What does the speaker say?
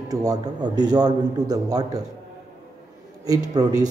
To water or dissolved into the water, it produces.